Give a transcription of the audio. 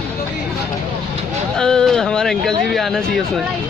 हमारे अंकल जी भी आना चाहिए उसमें।